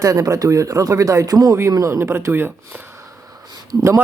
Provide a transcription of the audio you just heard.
Не працює. Розповідаю, чому именно не працює. Домашнє.